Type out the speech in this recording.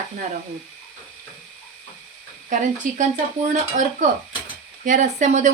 टाकणार आहोत, कारण चिकनचा पूर्ण अर्क या रस्स्यामध्ये.